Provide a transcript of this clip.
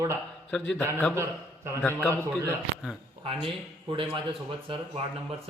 सोडा. Sir, जी त्यानंतर सरांनी मला सोडलं धक्काबुक्की झाली. आणि पुढे माझ्यासोबत sir ward number.